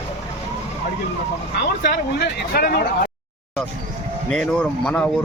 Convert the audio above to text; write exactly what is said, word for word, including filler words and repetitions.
అవును సార్, ఉండే ఎక్కడ. నేను మన ఊరు.